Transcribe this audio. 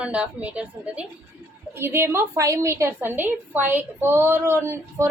4.5 metres ఉంటుంది. ఇదేమో 5 metres అండి. 5 4 4.